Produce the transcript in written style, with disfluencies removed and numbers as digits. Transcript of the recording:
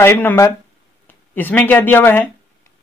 5 number, इसमें क्या दिया हुआ है?